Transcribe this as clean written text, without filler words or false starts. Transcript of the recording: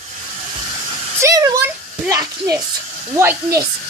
See everyone, blackness, whiteness,